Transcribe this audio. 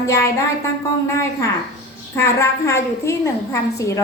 รยายได้ตั้งกล้องได้ค่ะ ค่ะราคาอยู่ที่